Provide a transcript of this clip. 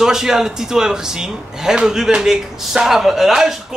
Zoals jullie aan de titel hebben gezien, hebben Ruben en ik samen een huis gekocht.